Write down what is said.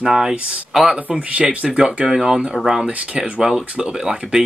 Nice. I like the funky shapes they've got going on around this kit as well. Looks a little bit like a bee.